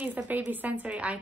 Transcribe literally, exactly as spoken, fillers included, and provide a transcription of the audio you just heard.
Is the baby sensory eye.